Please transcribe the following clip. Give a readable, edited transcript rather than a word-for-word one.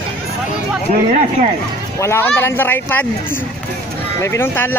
Velasquez. Wala akong dalang tripod. May pinuntahan lang.